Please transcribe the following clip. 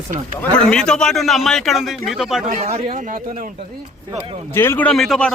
ఇప్పుడు మీతో పాటు ఉన్న అమ్మాయి ఎక్కడ ఉంది? మీతో పాటు భార్య నాతోనే ఉంటది. జైలు కూడా మీతో పాటు.